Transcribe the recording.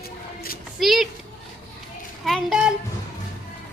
Seat, handle.